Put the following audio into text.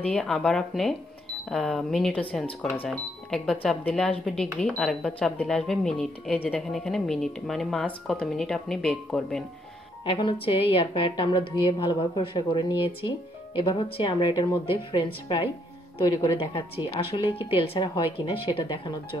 দিয়ে আবার আপনি মিনিটও চেঞ্জ করা যায়। একবার চাপ দিলে আসবে ডিগ্রি, আর একবার চাপ দিলে আসবে মিনিট। এই যে দেখেন এখানে মিনিট, মানে মাছ কত মিনিট আপনি বেক করবেন। এখন হচ্ছে এয়ার ফ্রায়ারটা আমরা ধুয়ে ভালোভাবে পরিষ্কার করে নিয়েছি। এবার হচ্ছে আমরা এটার মধ্যে ফ্রেঞ্চ ফ্রাই তৈরি করে দেখাচ্ছি, আসলে কি তেল ছাড়া হয় কিনা সেটা দেখানোর জন্য।